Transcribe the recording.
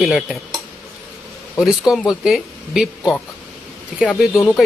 Filler tap, और इसको हम बोलते हैं बीप कॉक, ठीक है। अभी दोनों का।